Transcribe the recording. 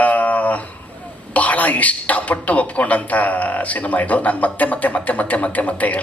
ಬಹಳ ಇಷ್ಟಪಟ್ಟು ಒಪ್ಕೊಂಡಂಥ ಸಿನಿಮಾ ಇದು. ನಾನು ಮತ್ತೆ ಮತ್ತೆ ಮತ್ತೆ ಮತ್ತೆ ಮತ್ತೆ ಮತ್ತೆ.